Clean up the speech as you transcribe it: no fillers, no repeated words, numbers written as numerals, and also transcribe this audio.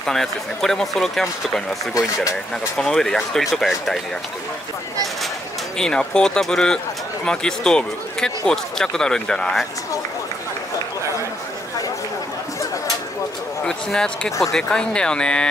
型のやつですね。これもソロキャンプとかにはすごいんじゃない？なんかこの上で焼き鳥とかやりたいね。焼き鳥いいな。ポータブル薪ストーブ、結構ちっちゃくなるんじゃない？うちのやつ結構でかいんだよね。